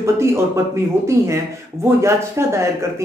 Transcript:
पति और पत्नी होती हैं वो याचिका दायर करती।